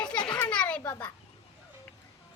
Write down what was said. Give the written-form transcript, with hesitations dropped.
राहणार आहे बाबा.